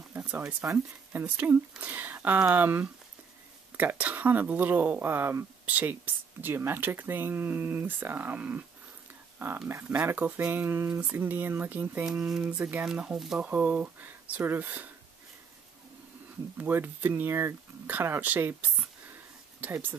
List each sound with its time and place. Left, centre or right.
0.2 s speech: centre
12.9 s speech: centre
16.5 s speech: right